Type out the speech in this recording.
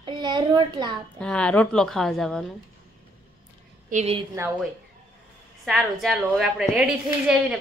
એટલે રોટલા આપે. હા, રોટલો ખાવા જવાનું, એવી રીતના હોય. સારું, ચાલો હવે આપણે રેડી થઈ જાવી ને.